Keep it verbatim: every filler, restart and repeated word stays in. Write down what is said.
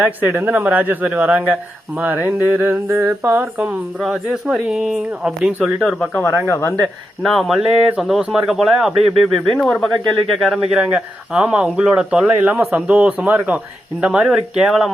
Back side வந்து நம்ம ராஜேஸ்வரி வராங்க. மறைந்திருந்து பார்க்கும் ராஜேஸ்வரி அப்படின்னு சொல்லிட்டு ஒரு பக்கம் வராங்க. வந்து நான் மல்லே சந்தோஷமா இருக்க போல அப்படி இப்படி இப்படி இப்படின்னு ஒரு பக்கம் கேள்வி கேட்க ஆரம்பிக்கிறாங்க. ஆமா, உங்களோட தொல்லை இல்லாம சந்தோஷமா இருக்கும். இந்த மாதிரி ஒரு கேவலம்.